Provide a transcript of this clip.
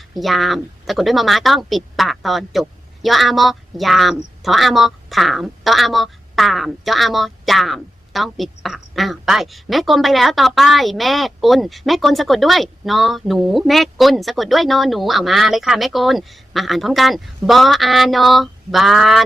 ยามสะกดด้วยมอม้าต้องปิดปากตอนจบยออามอยามทออามอถามตออามอตามจออามอจาม ต้องปิดปากไป แม่กลมไปแล้วต่อไป แม่กลแม่กลสะกดด้วยนอหนู แม่กลสะกดด้วยนอหนูเอามาเลยค่ะ แม่กลมาอ่านพร้อมกันบออานอบาน